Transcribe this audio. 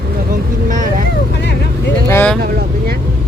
ของกินมาแล้ว เออ เขาหลอกเป็นยัง